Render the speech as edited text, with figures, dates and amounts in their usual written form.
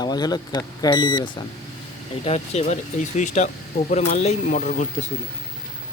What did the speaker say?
আওয়াজ হলো ক্যালিব্রেশন। এইটা হচ্ছে, এবার এই সুইচটা ওপরে মারলেই মোটর ঘুরতে শুরু।